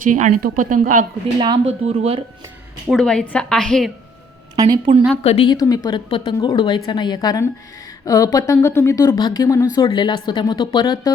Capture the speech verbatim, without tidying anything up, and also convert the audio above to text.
आणि तो पतंग अगदी लांब दूरवर उडवायचा आहे आणि पुन्हा कधीही तुम्ही परत पतंग उडवायचा नाही आहे, कारण पतंग तुम्ही दुर्भाग्य म्हणून सोडलेला असतो, त्यामुळे तो परत.